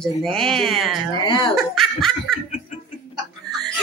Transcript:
Janelle. Janelle.